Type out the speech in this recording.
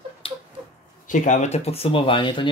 Ciekawe te podsumowanie, to nie.